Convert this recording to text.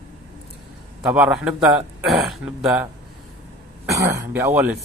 طبعا رح نبدأ بأول.